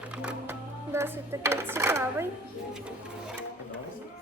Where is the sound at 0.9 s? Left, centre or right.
Centre.